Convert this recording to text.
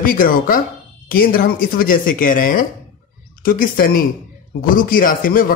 सभी ग्रहों का केंद्र हम इस वजह से कह रहे हैं क्योंकि शनि गुरु की राशि में।